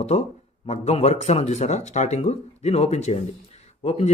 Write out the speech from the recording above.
మగ్గం వర్క్స్ అని చూసారా స్టార్టింగ్, దీన్ని ఓపెన్ చేయండి. ఓపెన్.